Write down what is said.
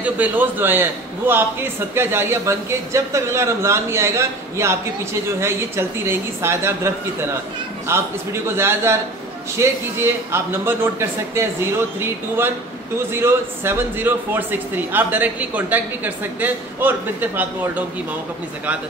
जो बेलोस दुआएं हैं वो आपके सदका जारिया बन के जब तक अगला रमज़ान नहीं आएगा ये आपके पीछे जो है ये चलती रहेंगी सायदार दरख्त की तरह। आप इस वीडियो को ज़्यादा से ज़्यादा शेयर कीजिए। आप नंबर नोट कर सकते हैं 03212070463। आप डायरेक्टली कांटेक्ट भी कर सकते हैं और बिनते फातिमा ओल्ड होम की माओ को अपनी ज़कात।